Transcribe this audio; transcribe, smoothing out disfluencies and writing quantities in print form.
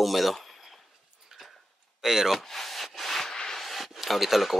Húmedo. Pero ahorita lo que